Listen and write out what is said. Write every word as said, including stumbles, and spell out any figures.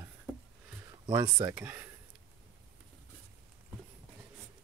One second.